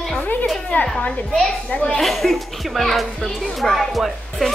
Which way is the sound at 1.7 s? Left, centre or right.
Left.